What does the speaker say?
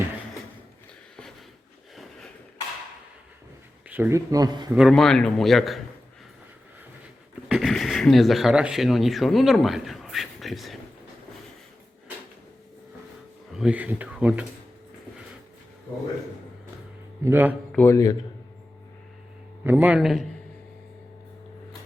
Абсолютно нормальному, як не захаращено нічого. Ну, нормально, в общем, та й все. Вихід, вход. Туалет. Да, туалет. Нормальний.